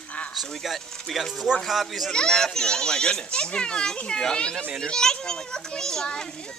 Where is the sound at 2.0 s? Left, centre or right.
Centre.